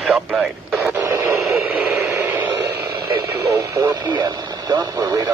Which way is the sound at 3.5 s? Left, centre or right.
Right.